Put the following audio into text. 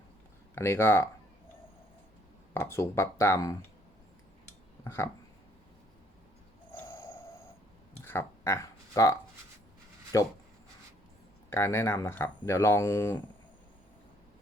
อันนี้ก็ ปรับสูงปรับต่ำ นะครับ ครับ อ่ะ ก็ จบ การแนะนำนะครับ เดี๋ยวลอง